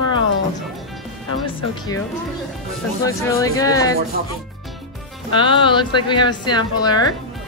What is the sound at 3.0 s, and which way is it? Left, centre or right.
Speech, centre.